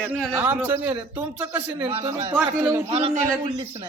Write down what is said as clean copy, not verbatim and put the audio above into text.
आमचं नेलं, तुमचं कसं नेलं तुम्ही? पाटील उचलून नेलं. बोललीच नाही.